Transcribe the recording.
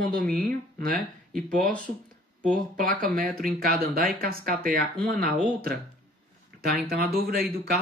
Condomínio, né? E posso pôr placa metro em cada andar e cascatear uma na outra, tá? Então a dúvida aí do Carlos.